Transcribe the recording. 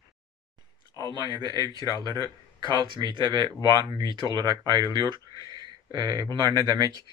Almanya'da ev kiraları Kaltmiete ve Warmmiete olarak ayrılıyor. Bunlar ne demek?